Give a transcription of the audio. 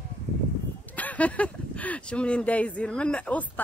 شو منين دايزين من وسط.